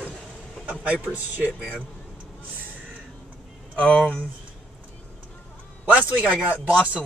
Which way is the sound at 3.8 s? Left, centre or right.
Left.